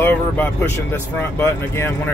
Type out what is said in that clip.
Over by pushing this front button again.